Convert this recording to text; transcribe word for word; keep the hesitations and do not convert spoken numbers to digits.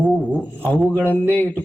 ಅವುಗಳನ್ನೇ ಇಟ್ಟು.